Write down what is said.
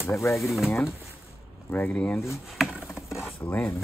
Is that Raggedy Ann? Raggedy Andy? It's Lynn.